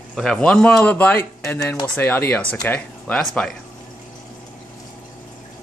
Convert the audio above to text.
We'll have one more bite, and then we'll say adios, okay? Last bite.